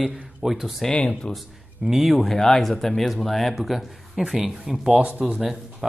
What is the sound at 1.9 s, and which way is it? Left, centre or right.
Speech, centre.